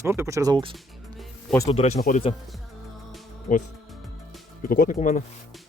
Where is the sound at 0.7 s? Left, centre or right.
Centre.